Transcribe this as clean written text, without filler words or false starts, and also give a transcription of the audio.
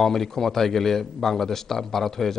আওয়ামী লীগ ক্ষমতায় গেলে বাংলাদেশ ভারত হয়ে।